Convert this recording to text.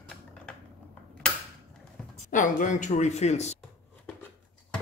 Now I'm going to refill.